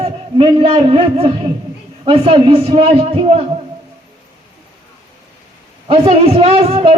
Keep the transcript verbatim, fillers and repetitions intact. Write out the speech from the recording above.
मिळणारच आहे, असा विश्वास ठेवा. असा विश्वास.